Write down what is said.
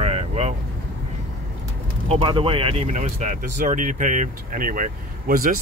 Right, well, oh, by the way, I didn't even notice that. This is already paved anyway. Was this